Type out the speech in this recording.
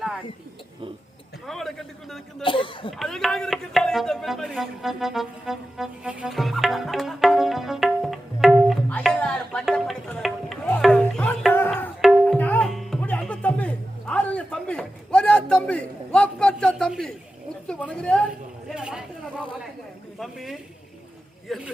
பாவாடை கட்டிக் கொண்டிருக்கின்றாரே, அழகாக இருக்கின்றாரே இந்த பெண்மணி. அயலாறு பட்ட படிப்புகள். அண்ணா, உன்னுடைய அன்பு தம்பி, ஆரோக்கிய தம்பி, ஒரே தம்பி, ஒப்பற்ற தம்பி, முத்து வணங்குகிறேன். தம்பி என்று.